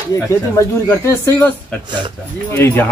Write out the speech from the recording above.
ये खेती मजदूरी करते हैं इससे ही बस। अच्छा। ये जहाँ।